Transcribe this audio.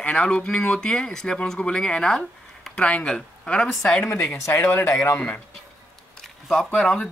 Anal opening होती है, इसलिए अपन उसको बोलेंगे एनाल ट्रायंगल। अगर आप इस साइड में देखें, साइड वाले डायग्राम में, तो आपको आराम से।